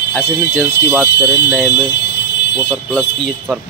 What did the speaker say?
ऐसे में जेंट्स की बात करें नए में वो सरप्लस की, ये